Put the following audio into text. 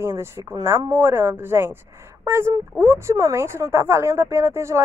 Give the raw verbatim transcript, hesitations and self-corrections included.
Lindas, fico namorando, gente. Mas ultimamente não tá valendo a pena ter geladeira.